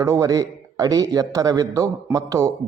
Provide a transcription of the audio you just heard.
2.5 ಅಡಿ ಎತ್ತರವಿದ್ದು ಮತ್ತು.